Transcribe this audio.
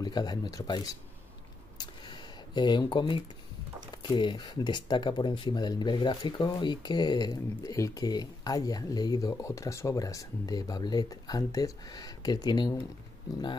Publicadas en nuestro país. Un cómic que destaca por encima del nivel gráfico y que el que haya leído otras obras de Bablet antes, que tienen una